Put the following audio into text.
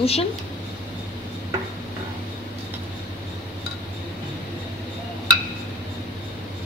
Solution.